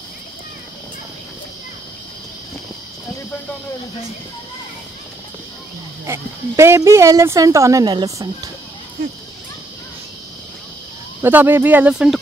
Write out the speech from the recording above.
Elephant on an elephant. Baby elephant on an elephant. With a baby elephant.